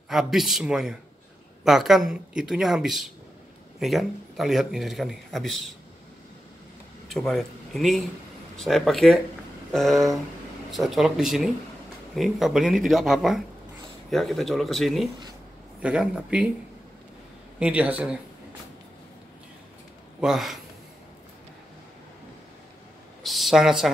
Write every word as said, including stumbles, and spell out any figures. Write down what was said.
Habis semuanya. Bahkan itunya habis. Ini kan, kita lihat nih, kan nih, habis. Coba lihat. Ini saya pakai, eh, saya colok di sini. Ini kabelnya ini tidak apa-apa. Ya, kita colok ke sini. Ya kan, tapi ini dia hasilnya. Wah, sangat-sangat.